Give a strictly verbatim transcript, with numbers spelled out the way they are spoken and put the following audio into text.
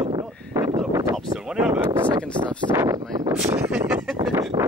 No, you put up the top stone. What are you on about? Second stop stone is mine.